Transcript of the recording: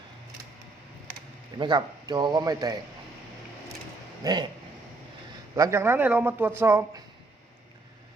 เห็นไหมครับ จอก็ไม่แตก นี่ หลังจากนั้นให้เรามาตรวจสอบ